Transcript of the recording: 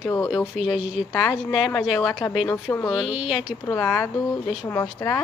Eu fiz hoje de tarde, né? Mas aí eu acabei não filmando. E aqui pro lado, deixa eu mostrar.